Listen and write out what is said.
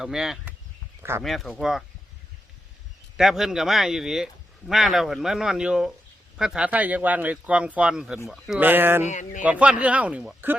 ฒ่าแม่ ครับ เฒ่าแม่เฒ่าพ่อ แต่เพิ่นก็มาอีหลี มาแล้วเพิ่นมานอนอยู่ ภาษาไทยอยากวางเลยกองฟอนเพิ่นบ่ แม่น กองฟอนคือเฮานี่บ่ คือ